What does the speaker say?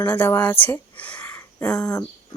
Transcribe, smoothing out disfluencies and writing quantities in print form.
দেওয়া আছে।